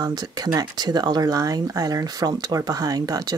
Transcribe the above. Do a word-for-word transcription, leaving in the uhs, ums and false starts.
connect to the other line, either in front or behind. That just